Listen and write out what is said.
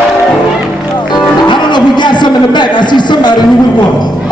I don't know if we got some in the back. I see somebody who with one.